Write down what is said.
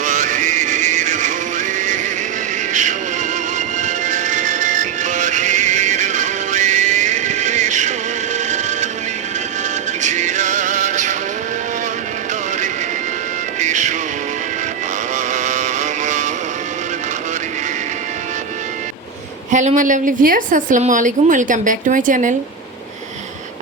বাহির হয়ে এসো, বাহির হয়ে এসো, তুমি যে আছো অন্তরে, এসো আমার ঘরে। Hello my lovely viewers, আসসালামু আলাইকুম, welcome back to my channel.